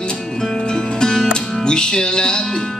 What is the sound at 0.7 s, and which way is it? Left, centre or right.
Music, centre.